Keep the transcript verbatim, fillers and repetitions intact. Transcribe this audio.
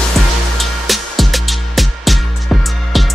(no speech)